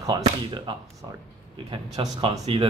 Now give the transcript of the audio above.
Consider, oh, sorry, you can just consider.